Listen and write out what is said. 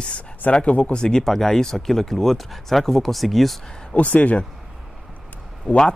Será que eu vou conseguir pagar isso, aquilo, aquilo outro? Será que eu vou conseguir isso? Ou seja, o ato